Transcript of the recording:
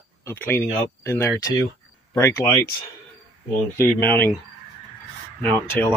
of cleaning up in there too. Brake lights will include mounting tail.